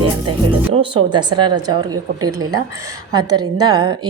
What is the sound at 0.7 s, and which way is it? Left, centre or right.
A woman's voice, right.